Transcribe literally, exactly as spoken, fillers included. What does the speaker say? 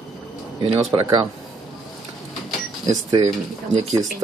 Y venimos para acá. Este, y aquí está.